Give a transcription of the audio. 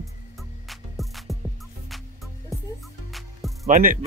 What's this?